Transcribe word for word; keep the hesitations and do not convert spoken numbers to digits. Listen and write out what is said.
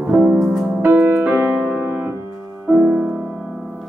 (no speech)